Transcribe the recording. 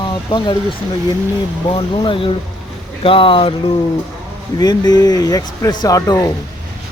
మొత్తం కడిగిస్తున్నారు. ఎన్ని బండ్లు ఉన్నాయి చూడు, కార్లు. ఇదేంది ఎక్స్ప్రెస్ ఆటో.